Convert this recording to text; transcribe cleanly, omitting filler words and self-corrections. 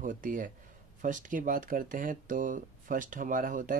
होती है। फर्स्ट की बात करते हैं तो फर्स्ट हमारा होता है।